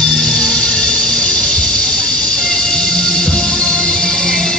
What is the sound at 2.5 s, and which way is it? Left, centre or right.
Music, left.